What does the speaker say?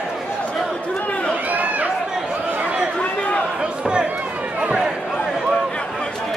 Circle to the middle. No space. Circle to the middle. No space. Overhead. Overhead.